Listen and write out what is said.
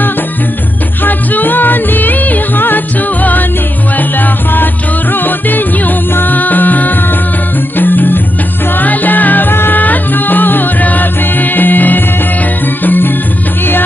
Hatuoni, hatuoni wala haturudi nyuma. Salawatu Rabbi.